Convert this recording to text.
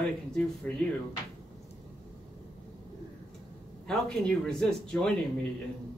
It can do for you. How can you resist joining me in